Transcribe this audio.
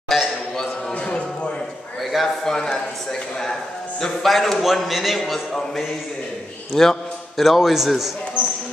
It was boring. It was boring. We got fun at the second half. The final 1 minute was amazing. Yep, it always is.